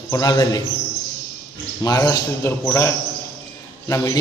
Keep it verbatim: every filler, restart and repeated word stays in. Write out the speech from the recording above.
ಪುನಾದಲ್ಲಿ ಮಹಾರಾಷ್ಟ್ರದಿದ್ದರೂ ಕೂಡ ನಮ್ಮ ಇಡೀ.